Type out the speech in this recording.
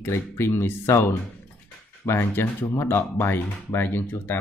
Y' នៃ0បាទអញ្ចឹងជួសមកដក3បាទយើងជួសតាម។